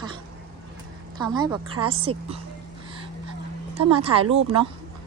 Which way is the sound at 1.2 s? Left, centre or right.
Centre.